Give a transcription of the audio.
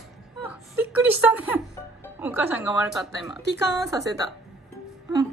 あ、びっくりしたね。お母さんが悪かった、今。ピカーンさせた。うん。